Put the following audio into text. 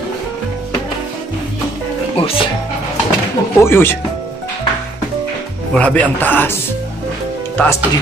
Uy. Uy, uy. Grabe ang taas. Taas.